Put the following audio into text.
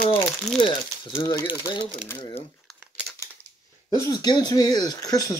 Off with, as soon as I get this thing open, here we go. This was given to me as a Christmas